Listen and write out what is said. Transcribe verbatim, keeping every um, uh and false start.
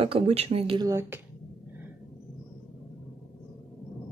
Как обычные гель-лаки.